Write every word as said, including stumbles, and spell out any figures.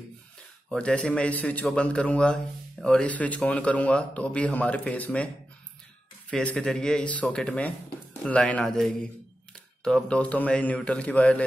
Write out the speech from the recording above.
और जैसे मैं इस स्विच को बंद करूंगा और इस स्विच को ऑन करूंगा तो भी हमारे फेस में फेस के ज़रिए इस सॉकेट में लाइन आ जाएगी। तो अब दोस्तों मैं न्यूट्रल की वायर ले।